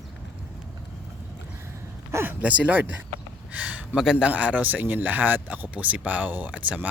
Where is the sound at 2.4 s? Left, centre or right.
Centre.